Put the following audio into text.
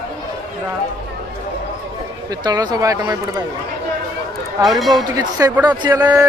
ପିତ୍ତଳର ସବୁ ଆଇଟମ୍ ଏପଟେ ପାଇବେ। ଆହୁରି ବହୁତ କିଛି ସେଇପଟେ ଅଛି, ହେଲେ।